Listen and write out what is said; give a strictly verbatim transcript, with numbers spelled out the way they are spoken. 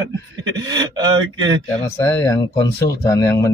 Oke. Karena saya yang konsultan yang.